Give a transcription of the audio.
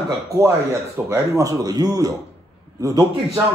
なんか怖いやつとかやりましょうとか言うよ。ドッキリちゃう。